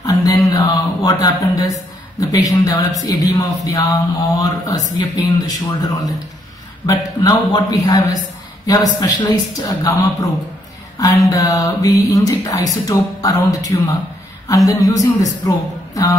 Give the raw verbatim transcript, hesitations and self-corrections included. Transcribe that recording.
And then uh, what happened is the patient develops edema of the arm or a severe pain in the shoulder, all that. But now what we have is we have a specialized uh, gamma probe, and uh, we inject isotope around the tumor, and then using this probe, uh,